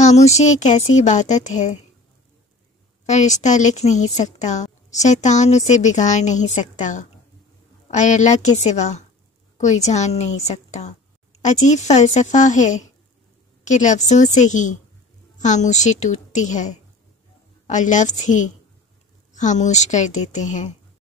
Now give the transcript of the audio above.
खामोशी एक ऐसी इबादत है, फरिश्ता लिख नहीं सकता, शैतान उसे बिगाड़ नहीं सकता और अल्लाह के सिवा कोई जान नहीं सकता। अजीब फ़लसफ़ा है कि लफ्ज़ों से ही खामोशी टूटती है और लफ्ज़ ही खामोश कर देते हैं।